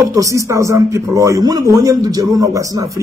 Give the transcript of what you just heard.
Up to 6,000 people. Oyi nwere bụ onye m dujere ụlọ ọgwụ asị na free.